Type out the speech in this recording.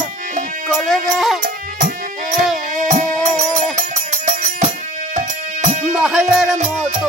কলে রে মায়ের মতো।